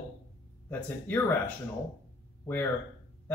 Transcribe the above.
That's an irrational where